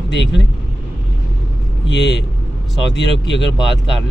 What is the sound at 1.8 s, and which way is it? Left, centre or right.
Speech, left.